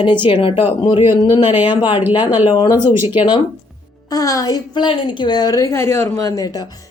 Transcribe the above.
തന്നെ ചെയ്യണം കേട്ടോ. മുറിയൊന്നും നനയാൻ പാടില്ല, നല്ലോണം സൂക്ഷിക്കണം. ഇപ്പോഴാണ് എനിക്ക് വേറൊരു കാര്യം ഓർമ്മ വന്നത് കേട്ടോ.